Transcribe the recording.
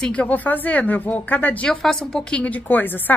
Assim que eu vou fazendo, cada dia eu faço um pouquinho de coisa, sabe?